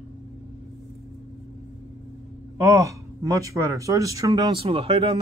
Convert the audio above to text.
Oh, much better. So I just trimmed down some of the height on